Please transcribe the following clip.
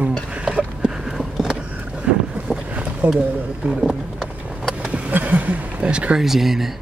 Hold on, hold on. That's crazy, ain't it?